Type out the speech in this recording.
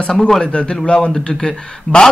சமூக வலைதளத்தில் உலா வந்துட்டு இருக்கு.